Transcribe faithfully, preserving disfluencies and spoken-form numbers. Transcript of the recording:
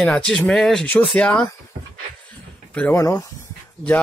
Llena de chismes y sucia. Pero bueno, ya.